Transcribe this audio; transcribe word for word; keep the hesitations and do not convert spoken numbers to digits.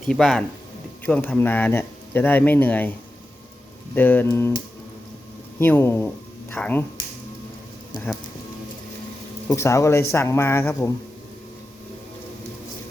ที่บ้านช่วงทำนาเนี่ยจะได้ไม่เหนื่อย เดิน หิ้วถัง นะครับ ลูกสาวก็เลยสั่งมาครับผม